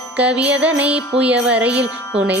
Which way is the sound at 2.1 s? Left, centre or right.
Centre.